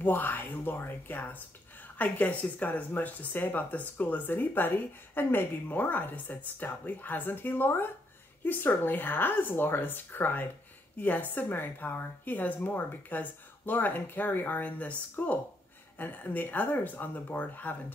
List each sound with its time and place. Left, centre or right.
0.1 s speech: left